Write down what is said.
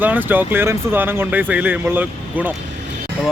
അതാണ് stock clearance സാധനം കൊണ്ടുപോയി സെയിൽ ചെയ്യുമ്പോഴുള്ള ഗുണം. അപ്പോൾ